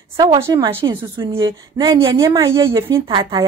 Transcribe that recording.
Sɛ washing machine nso so nie, na ɛneɛ nneɛma a ɛyɛ yɛ fi taatae.